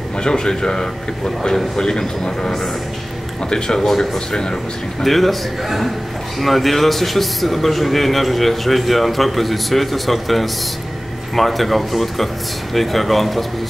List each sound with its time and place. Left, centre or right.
0.2 s a man's voice: left
3.6 s speech: centre
3.9 s speech: centre
4.3 s a man's voice: left
5.0 s a man's voice: centre